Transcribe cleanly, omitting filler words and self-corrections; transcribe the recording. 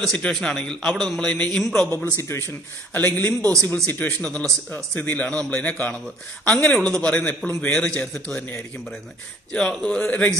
Situation ആണെങ്കിൽ അവിടെ നമ്മളതിനെ ഇംപ്രോബബിൾ സിറ്റുവേഷൻ അല്ലെങ്കിൽ ഇംപോസിബിൾ സിറ്റുവേഷൻ എന്നുള്ള സ്ഥിതിയിലാണ് നമ്മളതിനെ കാണുന്നത്. അങ്ങനെയുള്ളത് പറയുന്നത് എപ്പോഴും വേറെ ചേർത്തിട്ട് തന്നെയായിരിക്കും പറയുന്നത്.